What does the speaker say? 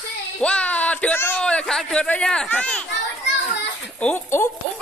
Wow, trượt rồi, Khang trượt rồi nha. Úp úp úp.